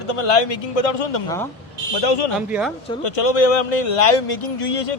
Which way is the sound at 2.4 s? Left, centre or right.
Centre.